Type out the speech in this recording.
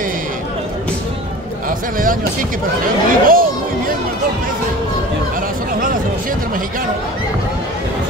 Hacerle daño a Chiqui, pero se ve muy bien el golpe ese a la zona blanda, se lo siente el mexicano.